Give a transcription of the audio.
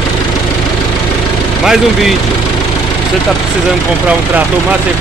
Mais um vídeo. Você está precisando comprar um trator Massey.